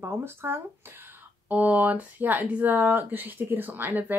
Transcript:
Baumes tragen. Und ja, in dieser Geschichte geht es um eine Welt.